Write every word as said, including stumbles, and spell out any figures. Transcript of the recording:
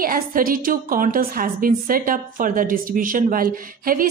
As thirty-two counters has been set up for the distribution, while heavy